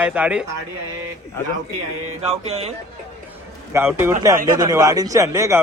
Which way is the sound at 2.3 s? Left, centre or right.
Centre.